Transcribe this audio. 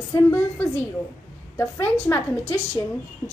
Symbol for zero. The French mathematician